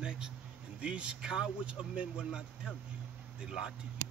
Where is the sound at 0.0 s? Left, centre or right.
Centre.